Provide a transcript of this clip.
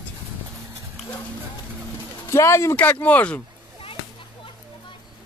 Тянем как можем.